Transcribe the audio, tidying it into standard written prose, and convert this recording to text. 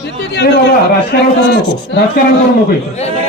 ए बाबा, राजकारण करू नको, राजकारण करू नको इथे.